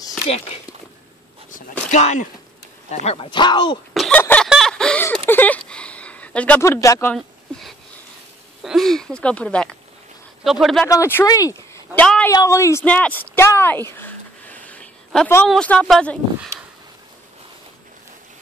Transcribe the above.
Stick. And a gun that hurt my toe. Let's go put it back on. Let's go put it back. Let's go put it back on the tree. Die, all these gnats. Die. My phone won't stop buzzing.